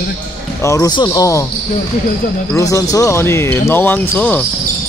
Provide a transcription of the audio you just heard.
रोशन, रोशन छ अनि नवाङ छ।